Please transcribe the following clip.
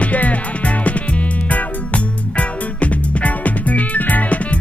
Yeah.